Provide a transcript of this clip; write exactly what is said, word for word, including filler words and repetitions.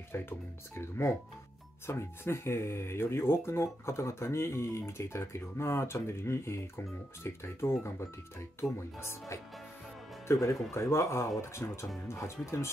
いきたいと思うんですけれども、さらにですね、えー、より多くの方々に見ていただけるようなチャンネルに今後していきたいと頑張っていきたいと思います。はい。というわけで今回は私のチャンネルの初めての